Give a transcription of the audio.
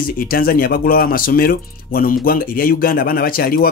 E Tanzania bagulawo amasomero, wano mu ggwanga erya Uganda abaana bakyali.